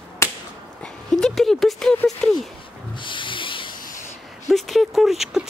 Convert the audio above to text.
Иди бери, быстрее, быстрее. Быстрее курочку.